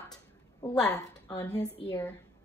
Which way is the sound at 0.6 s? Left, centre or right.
Centre.